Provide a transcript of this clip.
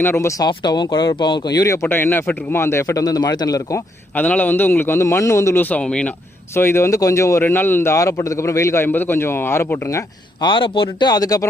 ரொம்ப சாஃப்ட்டாகவும் குழப்பாகவும் இருக்கும். யூரியா போட்டால் என்ன எஃபெக்ட் இருக்குமோ அந்த எஃபெக்ட் வந்து இந்த மழை தண்ணியில் இருக்கும். அதனால் வந்து உங்களுக்கு வந்து மண் வந்து லூஸ் ஆகும் மெயினாக. ஸோ இது வந்து கொஞ்சம் ஒரு 2 நாள் இந்த ஆற போட்டதுக்கப்புறம் வெயில் காயும் போது கொஞ்சம் ஆற போட்டுருங்க. ஆற போட்டுட்டு அதுக்கப்புறம்.